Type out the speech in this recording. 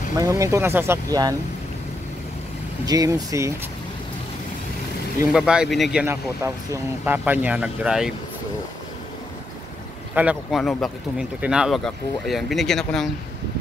May huminto na sasakyan, GMC. Yung babae binigyan ako, tapos yung papa niya nag-drive. So, kala ko kung ano, bakit huminto, tinawag ako. Ayan, binigyan ako ng